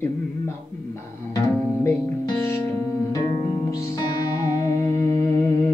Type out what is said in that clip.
In my mind makes the most sound.